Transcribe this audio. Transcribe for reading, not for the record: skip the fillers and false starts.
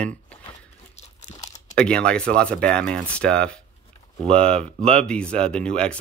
Again, like I said, lots of Batman stuff. Love these, the new X.